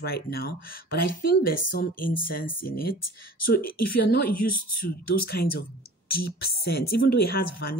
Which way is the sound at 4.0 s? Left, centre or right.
Left.